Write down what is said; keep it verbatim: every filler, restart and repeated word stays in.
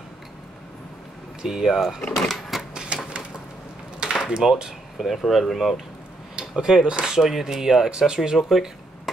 The uh, remote, for the infrared remote. Okay, let's just show you the uh, accessories real quick.